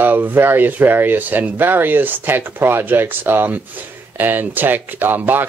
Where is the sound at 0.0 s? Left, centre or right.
Right.